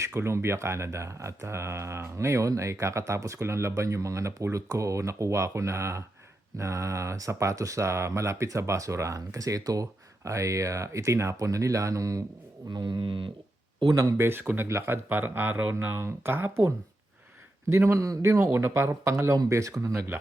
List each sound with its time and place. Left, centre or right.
0.0 s speech: right
12.7 s speech: right
13.9 s speech: right
14.2 s speech: right